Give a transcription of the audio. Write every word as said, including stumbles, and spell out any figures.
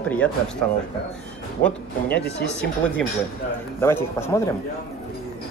Приятная обстановка. Вот у меня здесь есть симплы-димплы. Давайте их посмотрим.